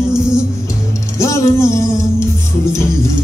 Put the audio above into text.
Got an arm full of you.